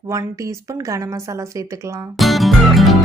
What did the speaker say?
1 teaspoon garam masala சேர்த்துக்கலாம்.